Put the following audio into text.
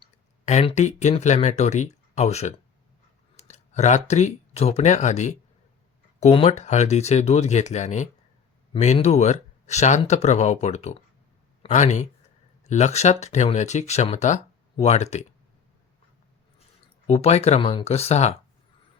Anti inflammatory औषध. रात्री झोपण्याआधी कोमट हळदीचे दूध घेतल्याने मेंदूवर शांत प्रभाव पडतो आणि लक्षात ठेवण्याची क्षमता वाढते. उपाय क्रमांक 6.